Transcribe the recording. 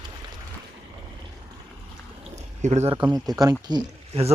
इकडे जरा कमी येते, कारण की ह्याचं.